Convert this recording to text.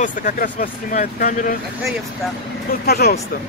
Как раз вас снимает камера. Тогда я встану. Вот, пожалуйста.